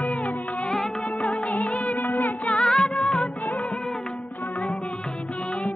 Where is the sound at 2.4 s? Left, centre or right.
Centre.